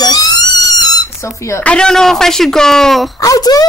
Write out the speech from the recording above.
Sophia. I don't know if I should go. I did.